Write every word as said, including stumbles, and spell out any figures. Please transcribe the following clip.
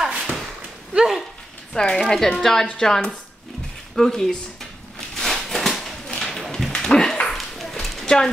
Sorry, I had to dodge John's bookies. John.